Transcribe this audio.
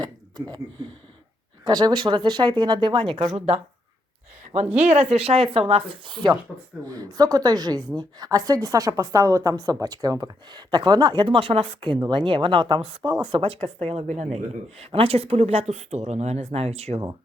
Каже: "Ви що, розрішаєте їй на дивані?" Кажу: "Да". Вон, їй розрішається у нас все. Ж подстелили. Сколько той жизни. А сьогодні Саша поставила там собачку. Я вам покажу. Так вона, я думала, що вона скинула. Ні, вона там спала, собачка стояла біля неї. Вона щось полюбля ту сторону, я не знаю чого.